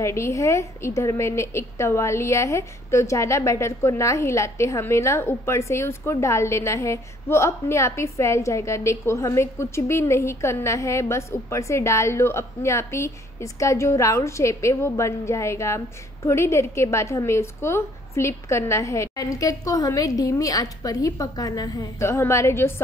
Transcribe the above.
Ready है। इधर मैंने एक तवा लिया है, तो ज़्यादा बैटर को ना हिलाते हमें ना ऊपर से ही उसको डाल देना है, वो अपने आप ही फैल जाएगा। देखो हमें कुछ भी नहीं करना है, बस ऊपर से डाल दो, अपने आप ही इसका जो राउंड शेप है वो बन जाएगा। थोड़ी देर के बाद हमें उसको फ्लिप करना है। पैनकेक को हमें धीमी आंच पर ही पकाना है। तो हमारे जो